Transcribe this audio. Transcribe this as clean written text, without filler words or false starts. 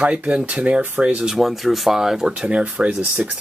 Type in Tonnerre phrases 1 through 5 or Tonnerre phrases 6